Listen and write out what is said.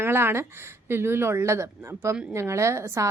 ഞങ്ങളാണ് ലുലുവിലുള്ളത്. അപ്പം ഞങ്ങൾ.